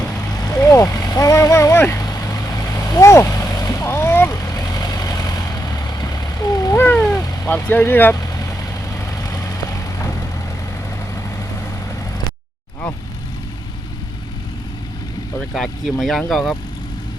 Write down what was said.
โอ้ไปไปไปไป โอ้ อ๋อ โอ้ยปาดเสียวดีครับ เอา บรรยากาศขี่มายางเก่าครับ